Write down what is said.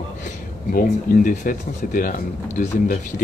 Bon, une défaite, c'était la deuxième d'affilée.